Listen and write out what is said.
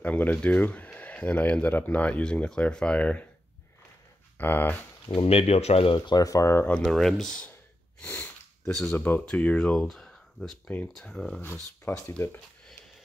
I'm gonna do, and I ended up not using the clarifier. Well, maybe I'll try the clarifier on the rims. This is about 2 years old, this paint, this Plasti Dip.